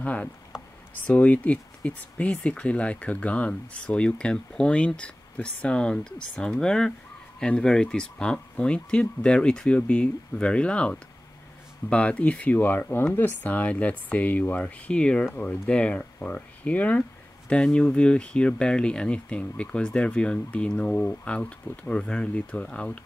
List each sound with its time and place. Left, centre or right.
0.0 s speech: centre
15.2 s speech: left
15.7 s speech: centre